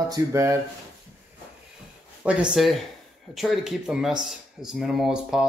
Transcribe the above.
Not too bad. Like I say, I try to keep the mess as minimal as possible.